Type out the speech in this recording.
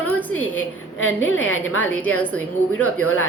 လို့ရှိရင်နေ့လယ်ကညီမလေးတယောက်ဆိုရင်ငိုပြီးတော့ပြောလာ။